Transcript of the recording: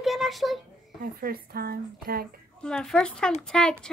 Again, Ashley? My first time tag. My first time tag.